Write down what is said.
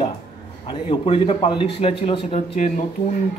আর এই উপরে যেটা পাললিক শিলা ছিল সেটা হচ্ছে নতুন।